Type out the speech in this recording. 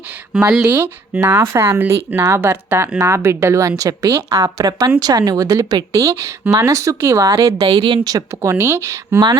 మళ్ళీ నా ఫ్యామిలీ, నా భర్త, నా బిడ్డలు అని చెప్పి ఆ ప్రపంచాన్ని వదిలిపెట్టి మనసుకి వారే ధైర్యం చెప్పుకొని మన.